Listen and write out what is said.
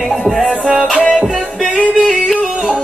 That's okay, 'cause baby, you.